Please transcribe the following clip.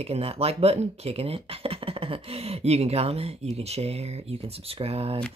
Kicking that like button, kicking it. You can comment, you can share, you can subscribe.